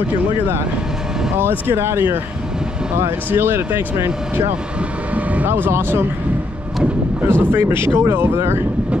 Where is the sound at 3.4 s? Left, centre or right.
Right.